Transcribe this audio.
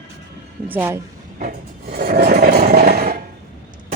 যায়।